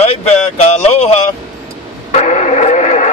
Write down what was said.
Right back. Aloha.